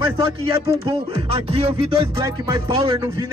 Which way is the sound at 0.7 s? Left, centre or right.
Centre.